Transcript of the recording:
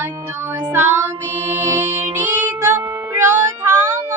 সমিলিত প্রথম।